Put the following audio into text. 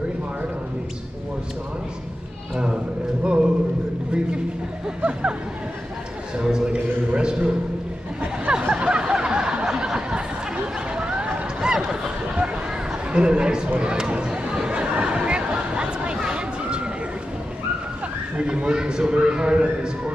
Very hard on these four songs. And oh, good grief. Sounds like I'm in the restroom. In a nice way, I guess. That's my band teacher. We've been working so very hard on these four